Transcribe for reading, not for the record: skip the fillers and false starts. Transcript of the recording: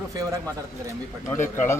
Favour ಆಗಿ ಮಾತಾಡ್ತಿದ್ದಾರೆ MB Patil. ನೋಡಿ, ಕಳೆದ.